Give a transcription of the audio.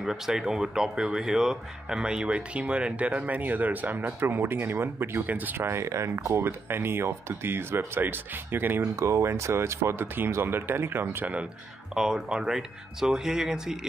Website over top over here, MIUI Themer, and there are many others. I'm not promoting anyone, but you can just try and go with any of these websites. You can even go and search for the themes on the Telegram channel. All right, so here you can see